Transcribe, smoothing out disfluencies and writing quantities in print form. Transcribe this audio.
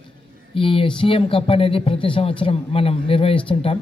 ఈ CM cup అనేది ప్రతి సంవత్సరం మనం నిర్వహిస్తుంటాం.